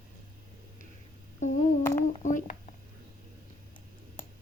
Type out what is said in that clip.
Oo, oy.